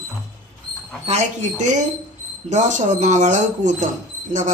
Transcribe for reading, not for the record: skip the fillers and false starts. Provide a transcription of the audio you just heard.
கலக்கிக்கிட்டு தோசை மாவு அளவுக்கு ஊற்றணும். இந்த.